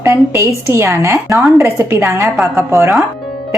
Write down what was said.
And டேஸ்டியான நான் recipe தாங்க பார்க்க போறோம்.